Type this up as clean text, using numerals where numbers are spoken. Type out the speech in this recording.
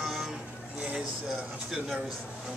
Yeah, I'm still nervous.